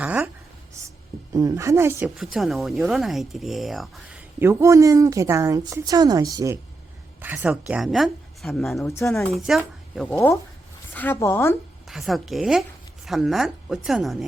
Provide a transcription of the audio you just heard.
다 하나씩 붙여놓은 요런 아이들이에요. 요거는 개당 7,000원씩 5개 하면 35,000원이죠. 요거 4번 5개에 35,000원에.